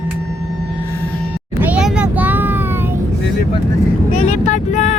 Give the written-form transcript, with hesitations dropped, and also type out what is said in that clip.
Ayan na, guys. Lilipad na si Kuya. Lilipad na.